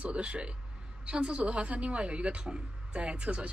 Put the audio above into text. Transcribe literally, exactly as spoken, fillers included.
所的水，上厕所的话，它另外有一个桶在厕所。